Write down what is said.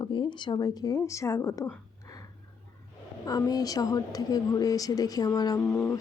সবাইকে স্বাগত। আমি শহর থেকে ঘুরে এসে দেখি আমার আম্মু।